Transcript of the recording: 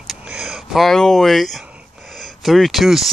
508-326.